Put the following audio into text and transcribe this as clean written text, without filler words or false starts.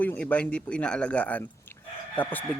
Yung iba hindi po inaalagaan. Tapos